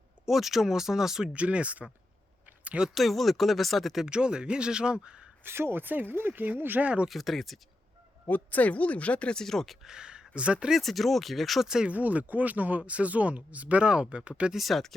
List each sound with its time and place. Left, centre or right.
0.3 s speech: centre
1.3 s speech: right
2.9 s speech: centre
4.0 s speech: right
5.4 s speech: right
6.8 s speech: right
7.1 s speech: centre
8.3 s speech: left
9.3 s speech: centre
9.8 s speech: centre
10.8 s speech: centre
11.9 s speech: right
12.8 s speech: right
14.5 s speech: centre